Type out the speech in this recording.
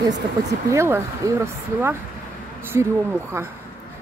Наконец-то потеплело и расцвела черемуха.